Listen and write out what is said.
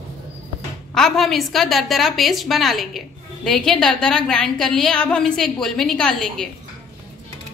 अब हम इसका दरदरा पेस्ट बना लेंगे। देखिए दरदरा ग्राइंड कर लिए। अब हम इसे एक बोल में निकाल लेंगे।